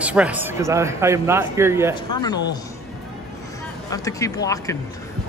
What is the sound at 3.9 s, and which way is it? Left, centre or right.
Speech, centre.